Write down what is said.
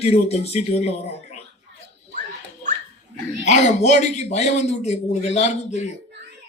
125 சீட்டு வரல வரும். ஆக மோடிக்கு பயம் வந்து விட்டு, உங்களுக்கு எல்லாருக்கும் தெரியும்.